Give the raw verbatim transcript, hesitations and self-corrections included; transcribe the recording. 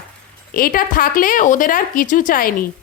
এটা থাকলে ওদের আর কিছু চাইনি।